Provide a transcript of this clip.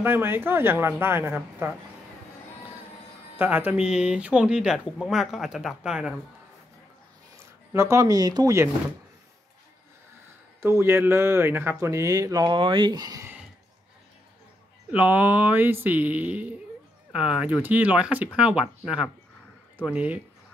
ได้ไหมก็ยัง run ได้นะครับ แต่อาจจะมีช่วงที่แดดหุบมากๆ ก็อาจจะดับได้นะครับ แล้วก็มีตู้เย็นครับ ตู้เย็นเลยนะครับ ตัวนี้104อยู่ที่155วัตต์นะครับ ตัวนี้